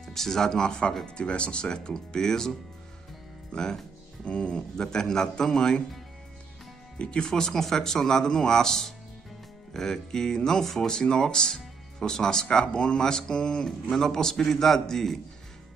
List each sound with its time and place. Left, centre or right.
0.0 s speech: centre
3.5 s speech: centre
4.2 s speech: left
4.8 s speech: centre
7.0 s speech: left
7.2 s speech: centre